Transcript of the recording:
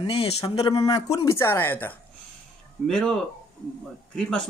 भन्ने सन्दर्भमा कुन विचार आयो त? मेरो क्रिसमस।